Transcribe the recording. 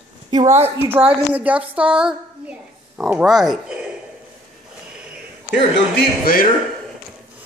You right? You driving the Death Star? Yes. All right. Here, go deep, Vader.